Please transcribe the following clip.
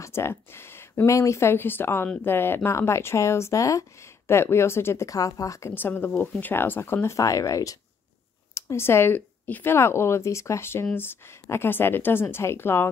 Matter. We mainly focused on the mountain bike trails there, but we also did the car park and some of the walking trails like on the Fireroad. So you fill out all of these questions. Like I said, it doesn't take long.